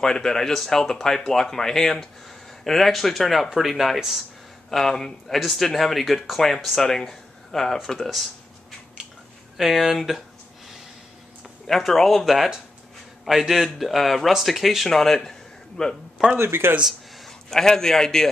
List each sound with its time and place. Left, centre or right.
0.0 s speech: centre
9.6 s speech: centre
11.4 s speech: centre
16.3 s speech: right
17.2 s a man's voice: centre